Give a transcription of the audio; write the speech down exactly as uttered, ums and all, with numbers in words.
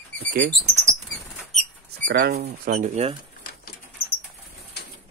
Oke, sekarang selanjutnya.